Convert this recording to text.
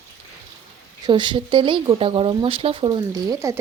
সর্ষের তেলেই গোটা গরম মশলা ফোড়ন দিয়ে তাতে।